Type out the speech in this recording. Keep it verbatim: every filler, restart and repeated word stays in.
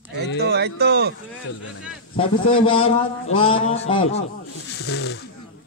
এই তো এই তো। Service over, one all.